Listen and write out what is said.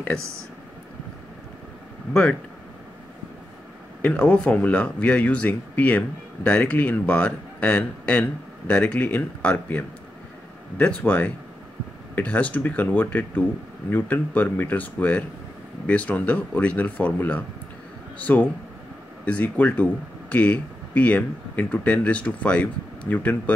S. But in our formula we are using PM directly in bar and N directly in RPM. That's why it has to be converted to Newton per meter square based on the original formula. So is equal to K PM into 10 raised to 5 Newton per